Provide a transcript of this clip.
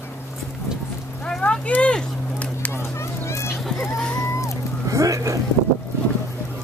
All right, Rockies!